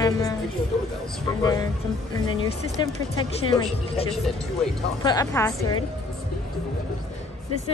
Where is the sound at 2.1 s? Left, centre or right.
Centre.